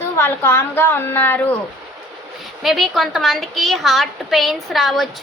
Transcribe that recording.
వాళ్ళు కామ్గా ఉన్నారు. మేబీ కొంతమందికి హార్ట్ పెయిన్స్ రావచ్చు.